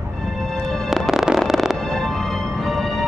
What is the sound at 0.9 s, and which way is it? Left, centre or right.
Music, centre.